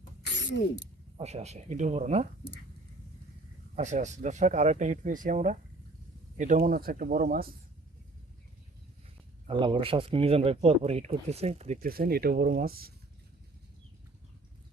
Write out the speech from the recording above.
আসে আসে, এটাও বড় না? আসে আসে। দর্শক, আরো একটা হিট পেয়েছি আমরা, এটাও মনে হচ্ছে একটা বড় মাছ। আল্লাহ ভরসা, আজকে মিজান ভাই পর পর হিট করতেছে, দেখতেছেন, এটাও বড় মাছ।